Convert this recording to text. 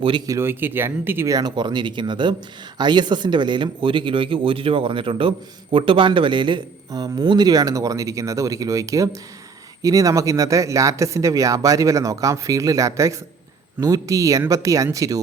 ഒരു കിലോയ്ക്ക് 2 രൂപയാണ് കുറഞ്ഞിരിക്കുന്നത്. ISSന്റെ വിലയിലും ഒരു കിലോയ്ക്ക് 1 രൂപ കുറഞ്ഞിട്ടുണ്ട്. ഒട്ടുപാലിന്റെ വിലയിൽ 3 രൂപയാണ് ഇന്ന് കുറഞ്ഞിരിക്കുന്നത് ഒരു കിലോയ്ക്ക്. ഇനി നമുക്ക് ഇന്നത്തെ ലാറ്റക്സിന്റെ വ്യാപാരി വില നോക്കാം. ഫീൽഡ് ലാറ്റക്സ് 185 രൂപ.